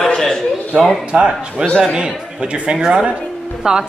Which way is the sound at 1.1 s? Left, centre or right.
Right.